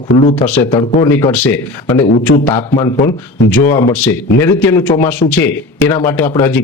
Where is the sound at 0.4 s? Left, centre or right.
Centre.